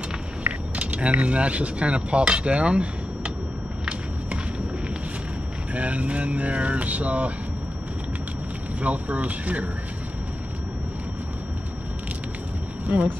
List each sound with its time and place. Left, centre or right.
0.5 s speech: right
5.8 s speech: right
8.7 s speech: right
12.8 s speech: right